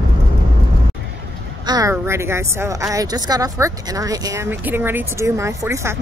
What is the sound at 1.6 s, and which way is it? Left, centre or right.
A woman's voice, centre.